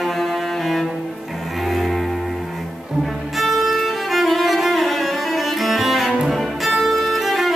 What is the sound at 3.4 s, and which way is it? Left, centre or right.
Violin, centre.